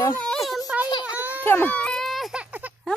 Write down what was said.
Khe ma.